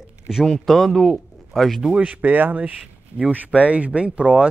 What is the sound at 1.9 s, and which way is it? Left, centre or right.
Speech, right.